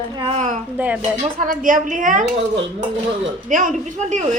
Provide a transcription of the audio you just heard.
দে দে। মই চালাড দিয়া বুলিহে। মোৰ হৈ গ'ল, মোৰ হৈ গ'ল। দিওঁ, দুপিচমান দিওঁ।